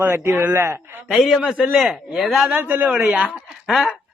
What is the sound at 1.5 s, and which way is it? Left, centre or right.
Speech, centre.